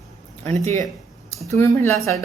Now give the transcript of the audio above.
आणि ती तुम्ही म्हणला असाल.